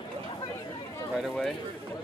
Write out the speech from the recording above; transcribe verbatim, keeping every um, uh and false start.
Right away.